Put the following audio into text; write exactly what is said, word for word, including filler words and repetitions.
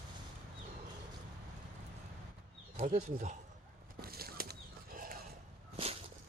잘 됐습니다.